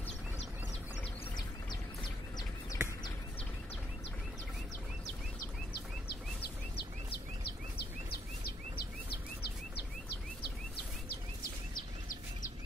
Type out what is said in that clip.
(no speech)